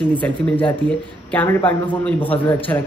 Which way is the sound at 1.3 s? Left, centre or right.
Centre.